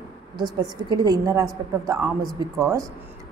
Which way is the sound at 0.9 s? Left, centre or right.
Centre.